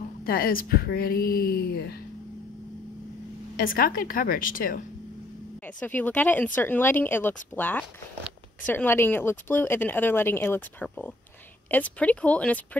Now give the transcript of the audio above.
That is pretty. It's got good coverage too. Okay, so if you look at it in certain lighting, it looks black. Certain lighting, it looks blue, and then other lighting, it looks purple. It's pretty cool, and it's pretty.